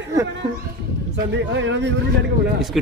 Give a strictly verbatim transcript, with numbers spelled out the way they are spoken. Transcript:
संदीप, ओए रवि उर्ली साइड को बोला। इसकी।